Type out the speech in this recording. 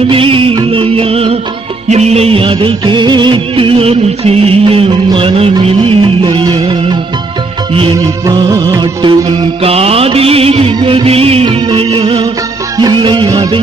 இல்லையா? இல்லை அதை கேட்டு அருள் செய்ய மனமில்லையா? என் பாட்டு உன் காதில் விழவில்லையா? இல்லை அதை.